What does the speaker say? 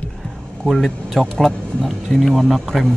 Kulit coklat, nah sini warna krem.